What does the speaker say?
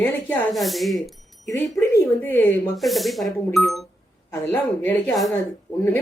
வேலைக்கே ஆகாது, இதை எப்படி நீ வந்து மக்கள்கிட்ட போய் பரப்ப முடியும், அதெல்லாம் வேலைக்கே ஆகாது, ஒண்ணுமே.